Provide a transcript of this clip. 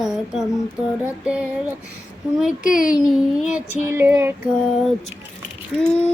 কান্তরাতে তুমি কি নিয়েছিলে খোঁজ?